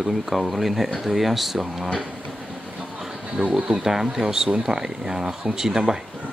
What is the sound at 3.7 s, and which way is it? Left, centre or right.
Speech, centre.